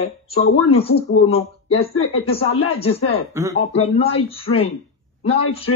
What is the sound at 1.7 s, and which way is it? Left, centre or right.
Speech, left.